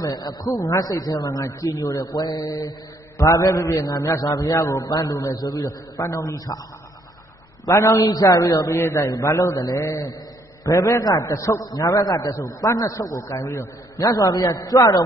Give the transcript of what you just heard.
မယ်အခုငါစိတ်ထဲမှာငါကြည်ညိုတယ်ကွယ်ဘာပဲဖြစ်ဖြစ်ငါမြတ်စွာဘုရားကိုပန်းလူမယ်ဆိုပြီးတော့ပန်းတော်ကြီးချပန်းတော်ကြီးချပြီးတော့ပရိသတ်ဘာလို့တလဲဘယ်ဘက်ကတဆုပ်ညာဘက်ကတဆုပ်ပန်းနှစ်ဆုပ်ကိုကင်ပြီးတော့မြတ်စွာဘုရားကြွတော်။